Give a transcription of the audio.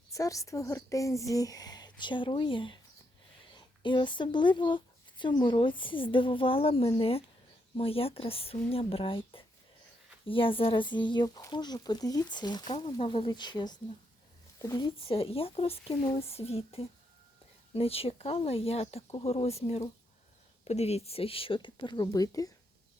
Царство гортензій чарує, і особливо в цьому році здивувала мене моя красуня Брайт. Я зараз її обходжу, подивіться, яка вона величезна. Подивіться, як розкинулись віти. Не чекала я такого розміру. Подивіться, що тепер робити.